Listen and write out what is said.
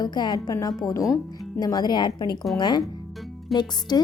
அளவுக்கு ஆட் பண்ணால் போதும். இந்த மாதிரி ஆட் பண்ணிக்கோங்க. நெக்ஸ்ட்டு.